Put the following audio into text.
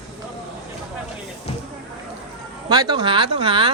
ไม่ต้องหาต้องหา